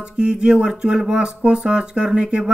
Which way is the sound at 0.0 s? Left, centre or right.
Centre.